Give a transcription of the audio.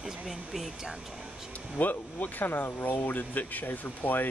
It's been big time change. What kind of role did Vic Schaefer play?